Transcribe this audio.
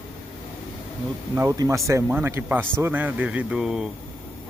Na última semana que passou, né, devido